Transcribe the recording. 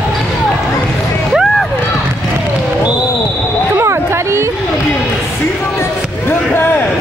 Come on, Cuddy. Good pass.